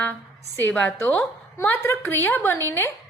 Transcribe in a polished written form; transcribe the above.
સેવા તો માત્ર ક્રિયા બનીને.